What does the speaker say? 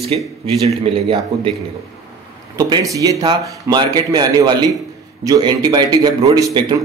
इसके रिजल्ट मिलेंगे आपको देखने को। तो फ्रेंड्स ये था मार्केट में आने वाली जो एंटीबायोटिक है ब्रॉड स्पेक्ट्रम।